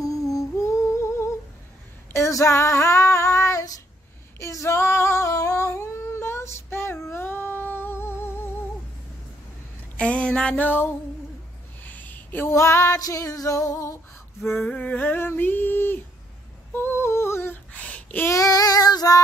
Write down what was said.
His eyes is on the sparrow, and I know he watches over me. Ooh, his